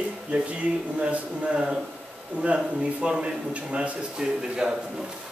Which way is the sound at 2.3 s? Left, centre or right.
Right.